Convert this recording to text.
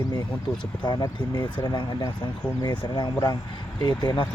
me hotu sabbadā. Natthi me saraṇaṃ aññaṃ, saṅgho me saraṇaṃ varaṃ, etena